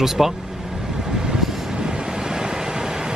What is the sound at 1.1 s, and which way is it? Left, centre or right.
Vehicle, right.